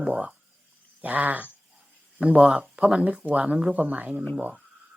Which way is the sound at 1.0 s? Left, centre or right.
Right.